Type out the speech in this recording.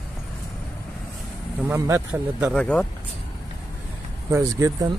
كمان مدخل للدراجات كويس جدا.